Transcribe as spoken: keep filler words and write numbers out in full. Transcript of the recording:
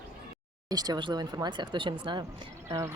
І ще важлива інформація, хто ще не знає, е,